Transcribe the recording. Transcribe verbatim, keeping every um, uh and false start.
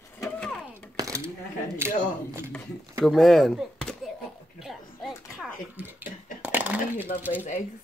Good job. Good man. I knew you'd love those eggs.